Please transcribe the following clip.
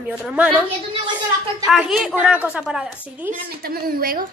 Mi otro hermano. Aquí es donde guardo las cartas. Aquí una cosa para CDs. Mira, metemos un juego.